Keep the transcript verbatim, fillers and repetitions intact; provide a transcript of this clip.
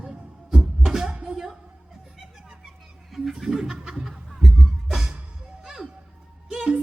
เยอะๆเยอะๆ กิน